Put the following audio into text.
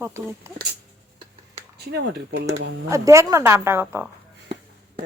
কত? চীনামাটির পড়লে ভাঙবো। দেখ না দামটা কত।